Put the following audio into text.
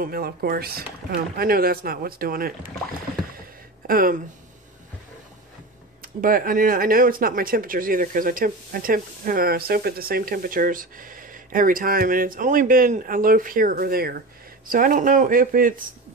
Oatmeal, of course. I know that's not what's doing it. But I know it's not my temperatures either, because I temp soap at the same temperatures every time, and it's only been a loaf here or there. So I don't know if it's